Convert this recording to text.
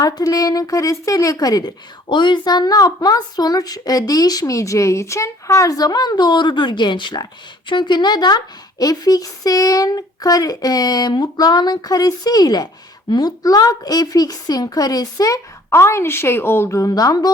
Artı L'nin karesi L karedir. O yüzden ne yapmaz? Sonuç değişmeyeceği için her zaman doğrudur gençler. Çünkü neden? Fx'in mutlağının karesi ile mutlak fx'in karesi aynı şey olduğundan dolayı.